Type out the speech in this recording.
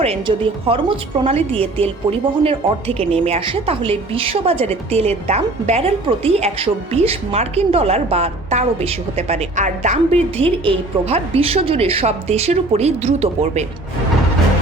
যদি হরমুজ প্রণালী দিয়ে তেল পরিবহনের অর্ধেকে নেমে আসে, তাহলে বিশ্ববাজারে তেলের দাম ব্যারেল প্রতি 120 মার্কিন ডলার বা তারও বেশি হতে পারে। আর দাম বৃদ্ধির এই প্রভাব বিশ্বজুড়ে সব দেশের উপরই দ্রুত পড়বে।